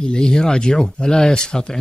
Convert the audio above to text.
إليه راجعون. فلا يسخط.